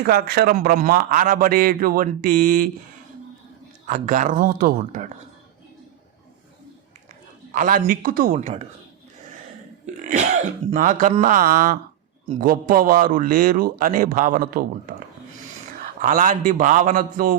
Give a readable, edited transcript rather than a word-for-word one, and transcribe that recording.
అక్షరం బ్రహ్మ అనబడేటువంటి ఆ గర్వంతో ఉంటాడు, అలా నిక్కుతూ ఉంటాడు. నాకన్నా గొప్పవారు లేరు అనే భావనతో ఉంటారు. అలాంటి భావనతో.